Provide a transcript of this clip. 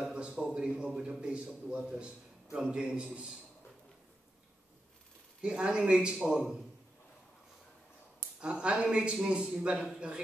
Was hovering over the face of the waters from Genesis. He animates all. Animates means, iba.